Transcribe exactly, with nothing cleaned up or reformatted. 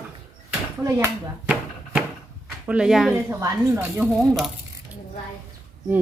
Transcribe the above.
คนละอย่างเหรอ คนละอย่าง อยู่ในสวรรค์เหรออยู่หงส์เหรอ หนึ่งลาย